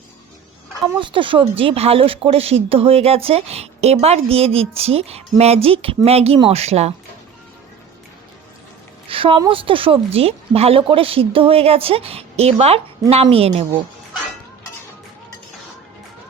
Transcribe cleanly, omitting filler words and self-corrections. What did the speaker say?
সমস্ত সবজি ভালো করে সিদ্ধ হয়ে গেছে। এবার দিয়ে দিচ্ছি ম্যাজিক ম্যাগি মশলা। সমস্ত সবজি ভালো করে সিদ্ধ হয়ে গেছে, এবার নামিয়ে নেব।